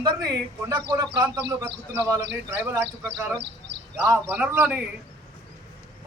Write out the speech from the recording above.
అందరినీ కొండకోన ప్రాంతంలో బ్రతుకుతున్న వాళ్ళని ట్రైబల్ యాక్ట్ ప్రకారం ఆ వనరులని.